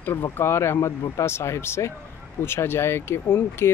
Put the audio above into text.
वक़ार अहमद भुट्टा साहिब से पूछा जाए कि उनके।